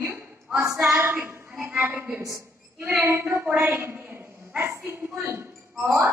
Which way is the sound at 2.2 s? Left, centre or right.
Right.